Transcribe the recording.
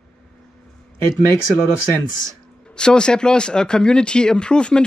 It makes a lot of sense. So Seplos, a community improvement